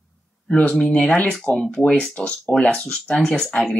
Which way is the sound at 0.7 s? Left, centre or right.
Centre.